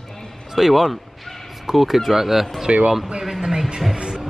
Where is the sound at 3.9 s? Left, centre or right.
Centre.